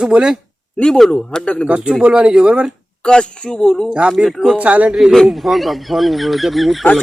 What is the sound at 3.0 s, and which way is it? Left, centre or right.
Speech, centre.